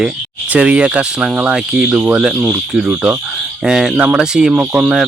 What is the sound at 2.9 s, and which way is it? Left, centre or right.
Speech, centre.